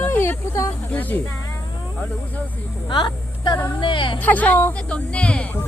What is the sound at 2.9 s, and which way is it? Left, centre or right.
Speech, left.